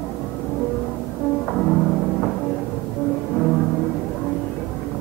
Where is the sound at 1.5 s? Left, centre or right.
Centre.